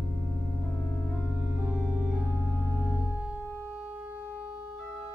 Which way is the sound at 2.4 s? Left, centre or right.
Right.